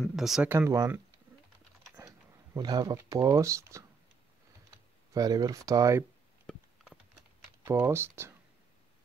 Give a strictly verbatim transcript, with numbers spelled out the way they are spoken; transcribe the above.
The second one will have a post variable of type post.